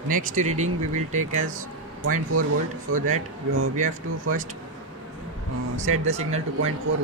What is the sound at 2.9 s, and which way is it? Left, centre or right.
Speech, right.